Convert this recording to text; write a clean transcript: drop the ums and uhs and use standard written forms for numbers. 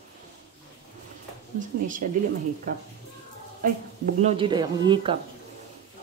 Unsa ni siya dili mahikap. Ay, bugnaw jud ay akong gihikap.